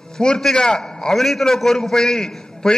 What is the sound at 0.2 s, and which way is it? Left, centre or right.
Speech, centre.